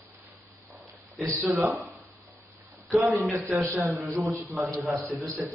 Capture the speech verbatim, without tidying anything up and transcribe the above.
Et cela, comme Imir Hashem, le jour où tu te marieras, c'est de cette